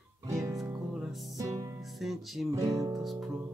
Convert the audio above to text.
E corações, sentimentos.